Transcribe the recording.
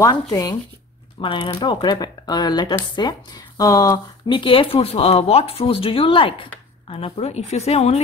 One thing మనం ఏంటంటే ఒకడే, let us సే మీకు ఏ fruits, "What fruits do you like?" అన్నప్పుడు, if you say only